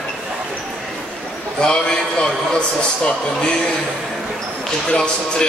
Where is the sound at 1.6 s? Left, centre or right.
Centre.